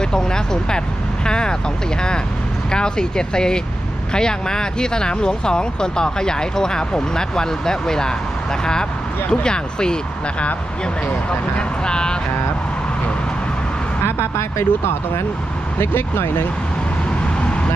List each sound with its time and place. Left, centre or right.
0.0 s speech: centre
1.2 s vehicle: left
2.0 s speech: left
11.5 s speech: left
14.0 s speech: left
15.8 s speech: left